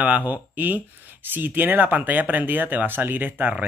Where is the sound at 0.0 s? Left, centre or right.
Right.